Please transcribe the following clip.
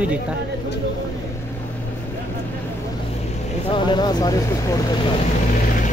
जीता है। हाँ ना, सारे इसको सपोर्ट करता है।